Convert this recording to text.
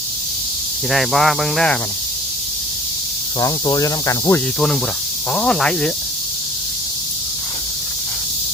ที่ได้บ่เบิ่งได้มัน สองตัวอยู่น้ำกันหุ้ยอีกตัวหนึ่งบุตรอ๋อหลายเลย